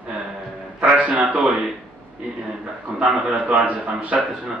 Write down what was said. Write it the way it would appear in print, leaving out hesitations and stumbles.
Tre senatori, contando che l'Alto Adige fanno sette senatori.